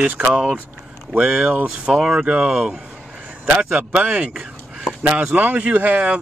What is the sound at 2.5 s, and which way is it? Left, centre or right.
Speech, centre.